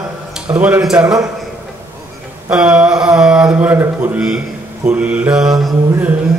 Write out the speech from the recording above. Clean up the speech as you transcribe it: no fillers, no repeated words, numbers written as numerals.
അതുപോലെ തന്നെ ചരണം, അതുപോലെ തന്നെ പുല്ലാങ്കുഴൽ.